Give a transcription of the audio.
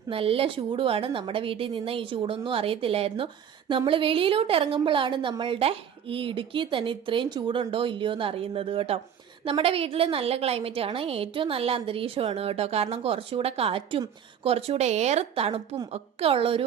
നല്ല ചൂടുമാണ്. നമ്മുടെ വീട്ടിൽ നിന്ന് ഈ ചൂടൊന്നും അറിയത്തില്ലായിരുന്നു. നമ്മൾ വെളിയിലോട്ട് ഇറങ്ങുമ്പോഴാണ് നമ്മളുടെ ഈ ഇടുക്കി തന്നെ ഇത്രയും ചൂടുണ്ടോ ഇല്ലയോ എന്ന് അറിയുന്നത് കേട്ടോ. നമ്മുടെ വീട്ടിൽ നല്ല ക്ലൈമറ്റാണ്, ഏറ്റവും നല്ല അന്തരീക്ഷമാണ് കേട്ടോ. കാരണം കുറച്ചുകൂടെ കാറ്റും കുറച്ചുകൂടെ ഏറെ തണുപ്പും ഒക്കെ ഉള്ളൊരു